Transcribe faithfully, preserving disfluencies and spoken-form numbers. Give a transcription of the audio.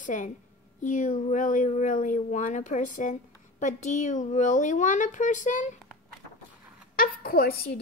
You really, really want a person. But do you really want a person? Of course you do.